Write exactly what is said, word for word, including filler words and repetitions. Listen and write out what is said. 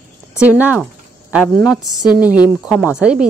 Till now, I've not seen him come out. Has he been